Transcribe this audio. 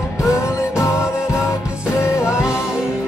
Early morning orchestra.